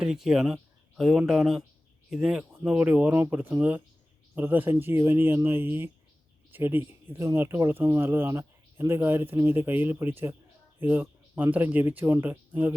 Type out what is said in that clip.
ഇരിക്കുകയാണ്. അതുകൊണ്ടാണ് ഇതിനെ ഒന്നുകൂടി ഓർമ്മപ്പെടുത്തുന്നത്. മൃതസഞ്ജീവനി എന്ന ഈ ചെടി ഇത് നട്ടു വളർത്തുന്നത് നല്ലതാണ്. എന്ത് കാര്യത്തിനും ഇത് കയ്യിൽ പിടിച്ച് ഇത് മന്ത്രം ജപിച്ചുകൊണ്ട് നിങ്ങൾക്ക്.